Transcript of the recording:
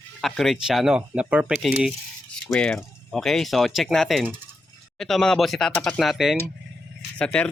Accurate siya, no? Na perfectly square. Okay, so check natin. Ito mga boss, itatapat natin sa